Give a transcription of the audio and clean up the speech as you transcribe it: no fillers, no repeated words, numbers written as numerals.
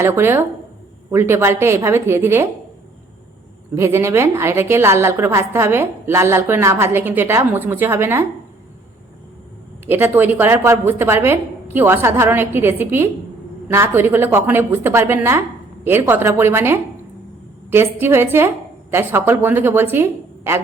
ভালো করে উল্টে পাল্টে এভাবে ধীরে ধীরে ভেজে নেবেন। আর এটাকে লাল লাল করে ভাজতে হবে। লাল লাল করে না ভাজলে কিন্তু এটা মুচমুচে হবে না। এটা তৈরি করার পর বুঝতে পারবেন কি অসাধারণ একটি রেসিপি। না তৈরি করলে কখনোই বুঝতে পারবেন না এর কতটা পরিমাণে টেস্টি হয়েছে। তাই সকল বন্ধুকে বলছি।